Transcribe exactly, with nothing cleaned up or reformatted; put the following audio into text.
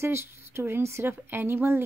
Student सिर्फ animal.